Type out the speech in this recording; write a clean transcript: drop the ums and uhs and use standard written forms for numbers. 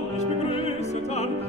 Mich begrüßen kann.